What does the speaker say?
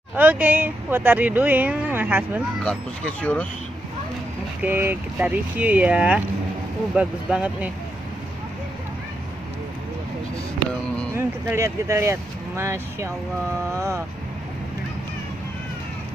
Oke, what are you doing, my husband? Karpuz kesiyoruz. Oke, kita review ya. Bagus banget nih. Kita lihat, kita lihat. Masya Allah.